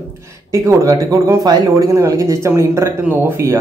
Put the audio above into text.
Tick കൊടുക്കുക. Tick കൊടുക്കുമ്പോൾ file loading എന്ന് കാണിക്കും. ജസ്റ്റ് നമ്മൾ ഇന്റർനെറ്റ് ഒന്ന് ഓഫ് ചെയ്യുക.